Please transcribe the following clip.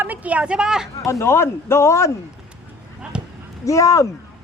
ไม่เกี่ยวใช่ปะ โดนโดน เยี่ยม